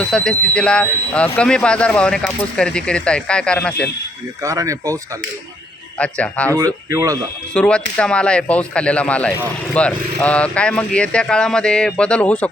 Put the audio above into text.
सद्यस्थितीला कमी बाजारभावाने कापूस खरेदी करीत आहे, काय कारण असेल? हे कारण आहे पाऊस खाल्लेला माल. अच्छा, हा. पिवळा झाला. सुरुवातीचा माल आहे, पाऊस खाल्लेला माल आहे. बर, काय मग येत्या काळामध्ये बदल होऊ शकतो?